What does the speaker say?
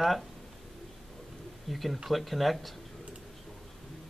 That, you can click connect.